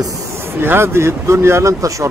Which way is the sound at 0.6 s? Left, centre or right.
Right.